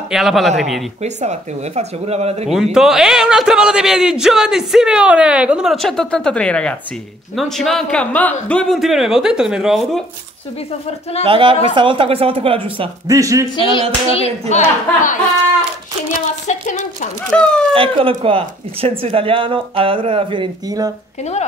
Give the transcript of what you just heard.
E alla palla tra i piedi. Questa va tenuta, infatti c'è pure la palla tra i piedi. Punto. E un'altra palla dei piedi, Giovanni Simeone con numero 183, ragazzi. Non ci manca, ma due punti per me. Avevo detto che ne trovavo due. Subito fortunato. Raga, questa volta è quella giusta. Dici? Sì, vai, vai. Scendiamo a 7 mancanti. Eccolo qua, il censo italiano, allenatore della Fiorentina. Che numero